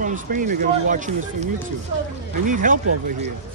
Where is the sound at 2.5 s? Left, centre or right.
Right.